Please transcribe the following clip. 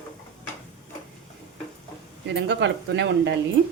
ఈ విధంగా కలుపుతూనే ఉండాలి.